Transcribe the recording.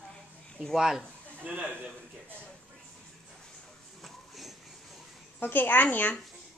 Igual. No, they're with the kids. Okay, Anya.